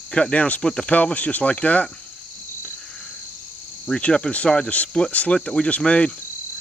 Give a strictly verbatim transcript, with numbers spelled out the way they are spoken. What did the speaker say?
Cut down, split the pelvis just like that. Reach up inside the split slit that we just made.